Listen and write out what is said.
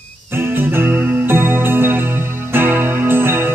(no speech)